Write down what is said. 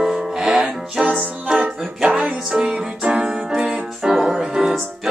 And just like the guy, his feet are too big for his